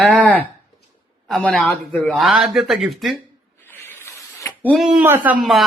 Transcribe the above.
മോനെ ആദ്യത്തെ ഗിഫ്റ്റ് ഉമ്മ സമ്മാനം.